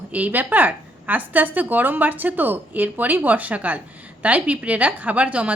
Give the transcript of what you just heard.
এই ব্যাপার, আস্তে আস্তে গরম বাড়ছে তো, এরপরই বর্ষাকাল, তাই পিঁপড়েরা খাবার জমা।